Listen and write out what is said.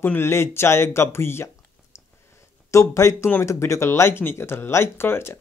ले जाएगा भैया। तो भाई तुम अभी तक वीडियो को लाइक नहीं किया तो लाइक करो।